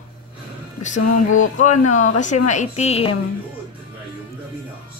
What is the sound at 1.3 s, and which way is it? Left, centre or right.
Speech, left.